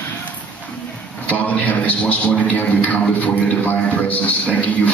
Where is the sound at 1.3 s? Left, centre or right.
Left.